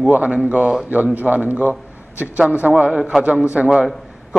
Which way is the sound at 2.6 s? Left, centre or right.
Centre.